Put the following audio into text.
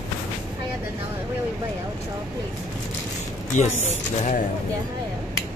Higher than where we buy out our place. Yes, the higher. They're higher.